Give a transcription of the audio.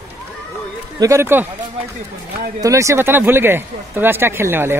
रुको रुको, तुम लोग इसे बताना भूल गए, तो आज क्या खेलने वाले हो?